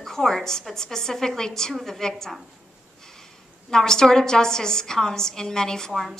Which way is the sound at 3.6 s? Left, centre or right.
Centre.